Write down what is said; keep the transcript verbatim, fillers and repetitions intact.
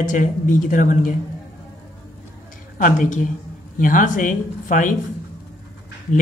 H है, B की तरह बन गया। अब देखिए यहाँ से फाइव।